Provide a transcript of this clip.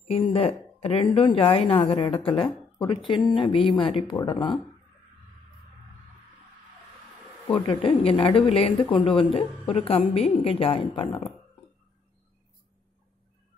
இந்த ரெண்டும் ஜாயின் ஆகிற இடத்துல ஒரு சின்ன வி மாதிரி போடலாம். போட்டுட்டு இங்கே நடுவிலேருந்து கொண்டு வந்து ஒரு கம்பி இங்கே ஜாயின் பண்ணலாம்.